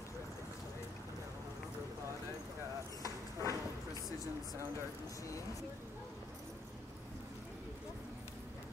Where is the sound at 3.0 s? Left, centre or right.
Left.